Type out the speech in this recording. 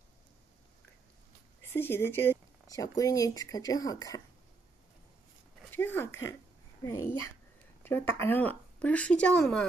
四喜的这个小闺女可真好看，真好看！哎呀，这打上了，不是睡觉呢吗？